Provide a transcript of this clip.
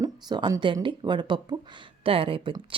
So అంతే అండి, వడపప్పు తయారైపోయింది.